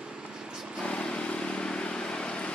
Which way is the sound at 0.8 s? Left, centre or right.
Left.